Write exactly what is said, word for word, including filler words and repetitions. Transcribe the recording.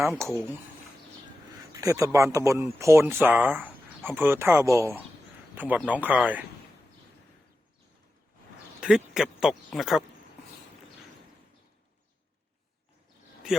น้ำโขง เทศบาลตำบลโพนสาอำเภอท่าบ่อ จังหวัดหนองคาย ทริปเก็บตกนะครับ